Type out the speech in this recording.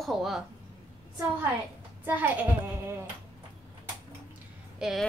豪啊，就係。